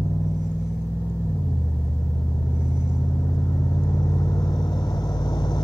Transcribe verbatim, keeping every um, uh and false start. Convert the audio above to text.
(no speech)